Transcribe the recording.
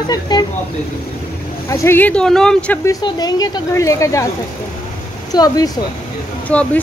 सकते हैं। अच्छा, ये दोनों हम 2600 देंगे तो घर लेकर जा सकते हैं। 2400।